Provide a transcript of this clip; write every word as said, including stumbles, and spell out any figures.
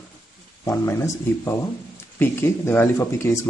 one minus e power pk. The value for pk is.